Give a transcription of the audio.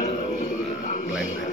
Atau klaim.